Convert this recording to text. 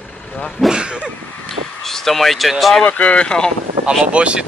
Da? Și stăm aici Da, bă, că am obosit.